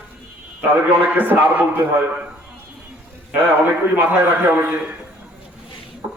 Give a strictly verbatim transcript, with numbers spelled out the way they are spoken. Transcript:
তাদেরকে অনেককে স্যার বলতে হয়। হ্যাঁ, অনেকেই মাথায় রাখে অনেকে।